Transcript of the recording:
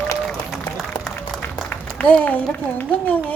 네, 이렇게 은정양의